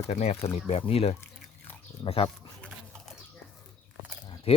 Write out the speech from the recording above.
จะแนบสนิทแบบนี้เลย เห็นไหมครับ เท